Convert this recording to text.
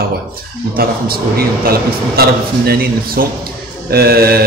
من طرف المسؤولين، من طرف الفنانين نفسهم.